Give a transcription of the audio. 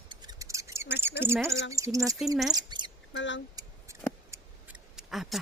มา กินไหม มาลอง กินมัฟฟินไหม มาลอง อ่ะไป